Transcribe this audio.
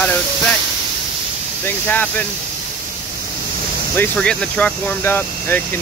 Got to expect things happen. At least we're getting the truck warmed up. It can